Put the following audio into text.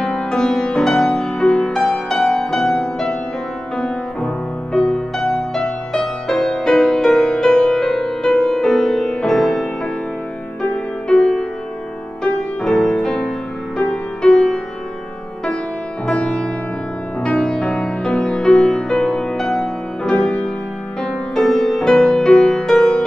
(no speech)